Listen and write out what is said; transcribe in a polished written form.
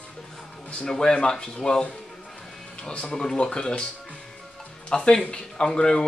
It's an away match as well. Let's have a good look at this. I think I'm going to